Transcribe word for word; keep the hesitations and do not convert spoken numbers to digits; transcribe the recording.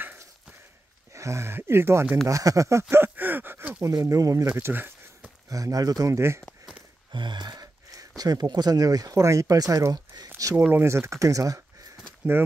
아, 일도 안 된다. 오늘은 너무 멉니다, 그쪽. 아, 날도 더운데. 아, 처음에 복호산 호랑이 이빨 사이로 치고 올라오면서 급경사. 너무.